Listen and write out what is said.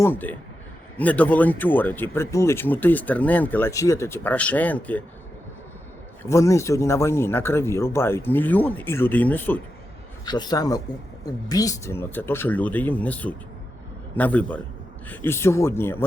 Недоволонтери, ті Притули, Чмути, Стерненки, Лачети, чи Порошенки. Вони сьогодні на війні, на крові рубають мільйони, і люди їм несуть. Що саме убійственно, це то, що люди їм несуть на вибори. І сьогодні.